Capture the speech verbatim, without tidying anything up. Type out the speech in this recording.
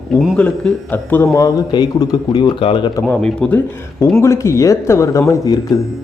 உங்களுக்கு அற்புதமாக கை கொடுக்கக்கூடிய ஒரு காலகட்டமாக அமைப்பது. உங்களுக்கு ஏற்ற வருடமாக இது இருக்குது.